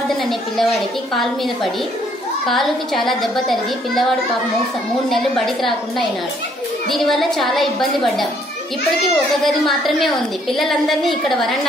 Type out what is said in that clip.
అనే పిల్లవాడికి కాలు మీద పడి కాలుకి చాలా దెబ్బ తగిలి పిల్లవాడు పాపం 3 నెలలు బడికి రాకుండా అయినాడు. దీనివల్ల చాలా ఇబ్బంది పడ్డాం. ఇప్పటికీ ఒక గది మాత్రమే ఉంది. పిల్లలందరినీ ఇక్కడ వరండా.